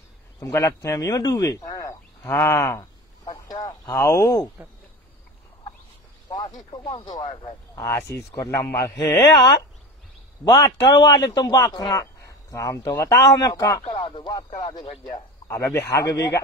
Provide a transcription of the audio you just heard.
तुम गलतफहमी में डूबे। हाँ। अच्छा। हाओ। तो आशीष को कौन सो आया है? आशीष को नंबर है यार, बात करवा दे तुम, बात काम तो बताओ हमें। बात करा दो, बात करा दे भैया। अबे हगबे।